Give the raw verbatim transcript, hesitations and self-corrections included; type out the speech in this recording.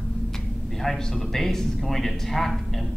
The hydro, so the base is going to attack an